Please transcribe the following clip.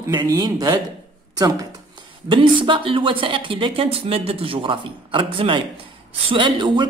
معنيين بهذا التنقيط. بالنسبة للوثائق إذا كانت في مادة الجغرافيا، ركز معايا. السؤال الأول.